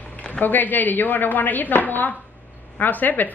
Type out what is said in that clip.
Okay, Jade, you don't wanna eat no more? I'll save it.